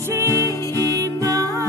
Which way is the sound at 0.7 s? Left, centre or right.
Left.